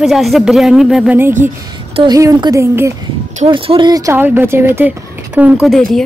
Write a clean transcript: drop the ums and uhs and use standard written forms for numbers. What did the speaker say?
वजह से बिरयानी बनेगी तो ही उनको देंगे। थोड़े थोड़े से चावल बचे हुए थे तो उनको दे दिए।